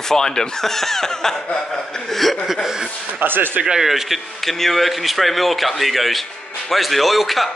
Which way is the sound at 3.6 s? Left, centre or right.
Centre.